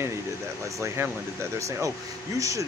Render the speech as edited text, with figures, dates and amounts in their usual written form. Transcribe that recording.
Did that, Leslie Hanlon did that. They're saying, oh, you should